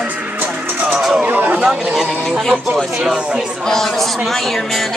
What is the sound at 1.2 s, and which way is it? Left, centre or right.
Chatter, right.